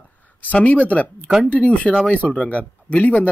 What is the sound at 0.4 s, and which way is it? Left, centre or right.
Speech, left.